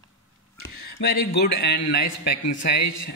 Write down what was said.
Very good and nice packing size.